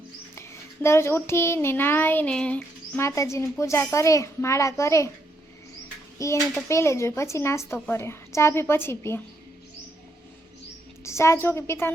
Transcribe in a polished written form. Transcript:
દરરોજ ઉઠીને નાહીને માતાજીની પૂજા કરે, માળા કરે, એ એને તો પહેલે જ હોય, પછી નાસ્તો કરે, ચા બી પછી પીએ. ચા જો કે પીતા.